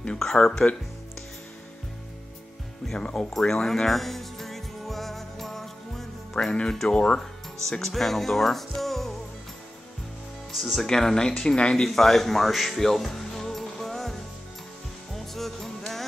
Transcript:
New carpet. We have an oak railing there. Brand new door, 6-panel door. This is again a 1995 Marshfield.